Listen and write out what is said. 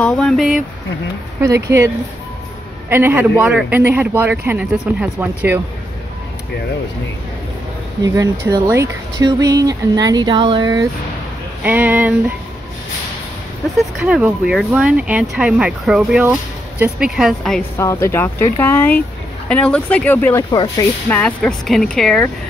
One, babe, for the kids, and it had water, and they had water cannons. This one has one too. Yeah, that was neat. You're going to the lake tubing, $90, and this is kind of a weird one, antimicrobial, just because I saw the doctor guy, and it looks like it would be like for a face mask or skincare.